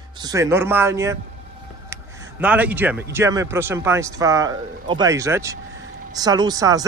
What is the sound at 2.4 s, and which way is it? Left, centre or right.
Speech, centre.